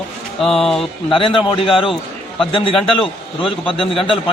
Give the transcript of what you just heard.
నరేంద్ర మోడీ గారు 18 గంటలు, రోజుకు 18 గంటలు.